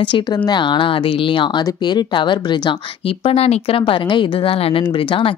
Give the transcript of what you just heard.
நினச்சிட்டு இருந்தேன். ஆனால் அது இல்லையா, அது பேர் டவர் பிரிட்ஜாம். இப்போ நான் நிற்கிறேன் பாருங்க, இதுதான் லண்டன் பிரிட்ஜா. நான்